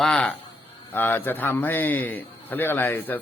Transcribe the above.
ว่าจะทำให้เขาเรียกอะไรจะ